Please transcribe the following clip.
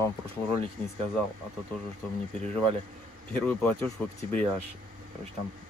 Вам в прошлом ролике не сказал, а то тоже, чтобы не переживали. Первый платеж в октябре аж. Короче, там.